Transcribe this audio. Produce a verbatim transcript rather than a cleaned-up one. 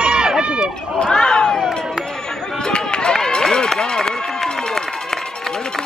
Good job. Way to put the team away. Way to put